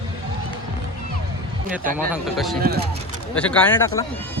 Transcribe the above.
घेतो मग सांगतो कशी. तसे काय नाही टाकला.